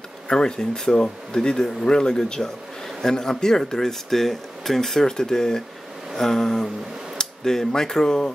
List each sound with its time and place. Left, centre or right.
0.3 s speech: centre